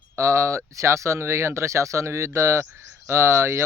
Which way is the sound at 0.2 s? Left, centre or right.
Right.